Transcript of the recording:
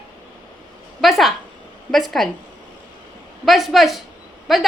बसा, बस खाली, बस बस बस.